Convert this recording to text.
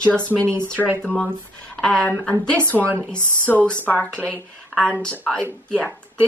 Just minis throughout the month. And this one is so sparkly, and yeah,